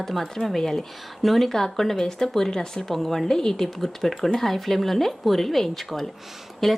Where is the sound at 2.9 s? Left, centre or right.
Centre.